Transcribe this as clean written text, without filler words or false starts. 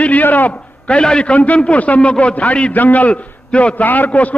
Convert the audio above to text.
लिएर कैलाली कञ्चनपुरसम्मको झाडी जंगल त्यो 4 कोषको।